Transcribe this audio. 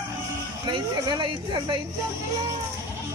Naijag, naijag, naijag.